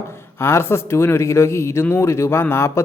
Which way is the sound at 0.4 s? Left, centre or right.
Left.